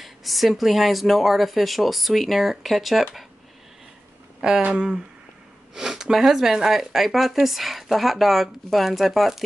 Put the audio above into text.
Simply Heinz No Artificial Sweetener Ketchup. My husband, I bought this, the hot dog buns. I bought